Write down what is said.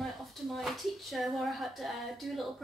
Off to my teacher where I had to do a little